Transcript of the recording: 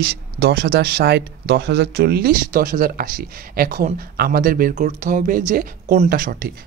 10,060, 10,040, 10,080। এখন আমাদের বের করতে হবে যে কোনটা সঠিক।